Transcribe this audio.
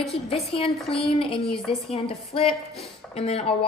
Keep this hand clean and use this hand to flip, and then I'll